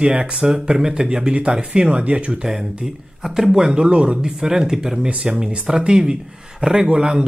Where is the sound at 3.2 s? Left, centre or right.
Centre.